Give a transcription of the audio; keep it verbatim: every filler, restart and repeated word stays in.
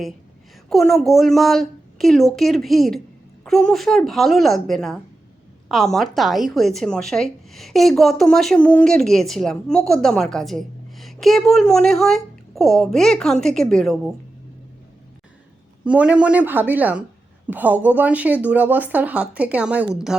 কোনো গোলমাল কি লোকের ভিড় ক্রমশ আর ভালো লাগবে না। আমার তাই হয়েছে মশাই। এই গত মাসে মুঙ্গের গিয়েছিলাম মোকদ্দমার কাজে। কেবল মনে হয় কবে এখান থেকে বেরোবো। মনে মনে ভাবিলাম, ভগবান সে দুরবস্থার হাত থেকে আমায় উদ্ধার।